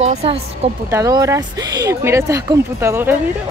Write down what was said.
Cosas, computadoras. Mira estas computadoras, mira.